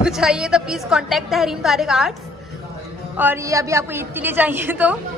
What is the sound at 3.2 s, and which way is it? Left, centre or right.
A woman's voice, centre.